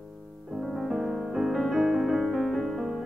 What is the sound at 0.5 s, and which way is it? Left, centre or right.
Music, centre.